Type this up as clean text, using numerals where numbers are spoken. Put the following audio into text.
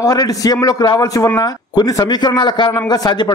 రెడ్డి సీఎంలోకి రావాల్సి ఉన్న కొన్ని సమీకరణాల కారణంగా సాధ్యపడలేదు.